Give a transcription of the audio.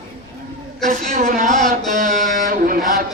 कशी उन्हात उन्हात.